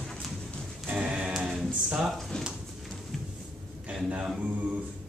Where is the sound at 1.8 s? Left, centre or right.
Centre.